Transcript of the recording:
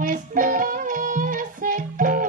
Wis nasibku.